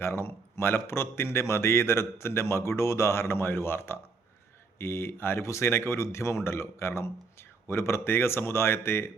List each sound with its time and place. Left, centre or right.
0.0 s speech: left